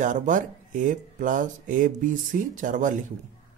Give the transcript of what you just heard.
চারবার A plus A B C চারবার লিখব।